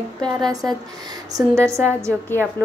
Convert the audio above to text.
प्यारा सा सुंदर सा, जो कि आप लोग।